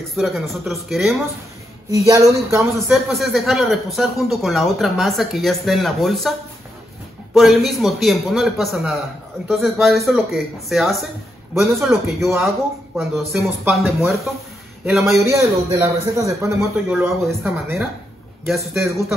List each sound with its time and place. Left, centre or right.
0.1 s a man's voice: centre
1.9 s a man's voice: centre
7.3 s a man's voice: centre